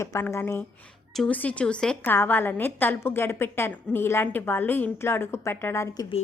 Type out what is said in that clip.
చెప్పాను కానీ చూసి చూసే కావాలనే తలుపు గడిపెట్టాను. నీలాంటి వాళ్ళు ఇంట్లో అడుగు పెట్టడానికి.